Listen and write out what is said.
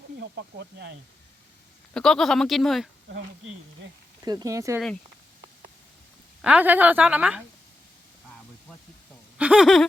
มีหกปลากดใหญ่ ไปกดก็เขามากินเลย เออเมื่อกี้นี่เด้ ถือเฮซื้อเลยนี่เอาใช้โทรศัพท์นะมา ป่าบริพอชิดโต